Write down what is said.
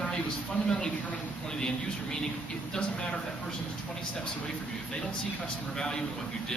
Value is fundamentally determined at the point of the end user, meaning it doesn't matter if that person is 20 steps away from you. If they don't see customer value in what you did,